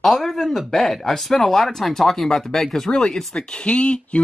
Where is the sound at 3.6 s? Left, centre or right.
Left.